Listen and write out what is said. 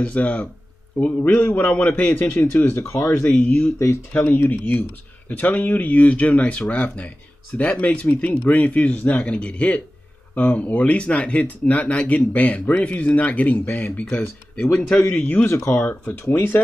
Is really what I want to pay attention to is the cards they telling you to use. They're telling you to use Gem Knight Seraphinite. So that makes me think Brilliant Fusion is not going to get hit, or at least not hit, not getting banned. Brilliant Fusion is not getting banned because they wouldn't tell you to use a card for 27